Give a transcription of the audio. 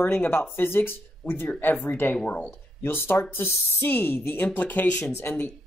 Learning about physics with your everyday world. You'll start to see the implications and the